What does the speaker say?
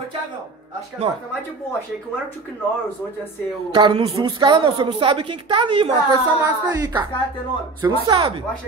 Ô, Thiagão, acho que agora tá mais de boa. Achei que um era o Chuck Norris, outro ia ser o... Cara, não zoa os caras não, você não sabe quem que tá ali, mano. Com essa máscara aí, cara. Os caras têm nome. Você não sabe. Eu achei.